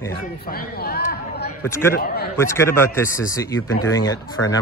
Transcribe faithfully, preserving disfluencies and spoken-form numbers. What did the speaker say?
Yeah. It was really fun. What's good, what's good about this is that you've been doing it for a number